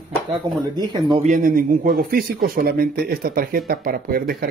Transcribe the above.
Acá, como les dije, no viene ningún juego físico, solamente esta tarjeta para poder descargar.